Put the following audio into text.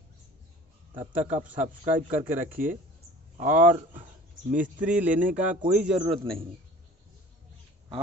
तब तक आप सब्सक्राइब करके रखिए। और मिस्त्री लेने का कोई ज़रूरत नहीं।